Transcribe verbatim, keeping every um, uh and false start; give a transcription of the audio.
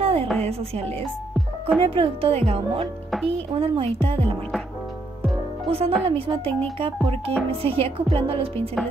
De redes sociales con el producto de Gaomon y una almohadita de la marca. Usando la misma técnica porque me seguía acoplando a los pinceles.